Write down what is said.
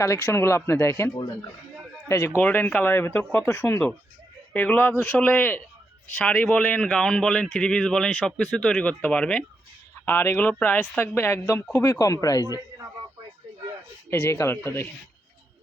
কালেকশনগুলো আপনি দেখেন। Golden colour. এই যে গোল্ডেন কালারের ভিতর কত সুন্দর। এগুলো আসলে শাড়ি বলেন, গাউন বলেন, থ্রি পিস বলেন, সব কিছু তৈরি করতে পারবেন। আর এগুলোর প্রাইস থাকবে একদম খুবই কম প্রাইসে। এই যে কালারটা দেখেন।